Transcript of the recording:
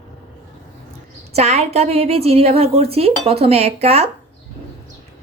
চায়ের কাপে মেপে চিনি ব্যবহার করছি। প্রথমে 1 কাপ।